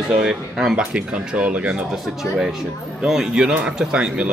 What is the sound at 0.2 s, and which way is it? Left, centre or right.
Speech, centre.